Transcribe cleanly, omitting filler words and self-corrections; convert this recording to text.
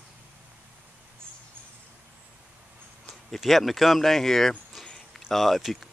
If you happen to come down here, if you